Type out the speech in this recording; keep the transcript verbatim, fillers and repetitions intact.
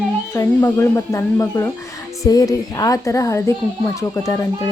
Friend ಮಗಳು ಮತ್ತು ನನ್ನ ಮಗಳು ಸೇರಿ ಆ ಥರ ಹಳದಿ ಕುಂಕುಮ ಹಚ್ಕೋತಾರ ಅಂತೇಳಿ.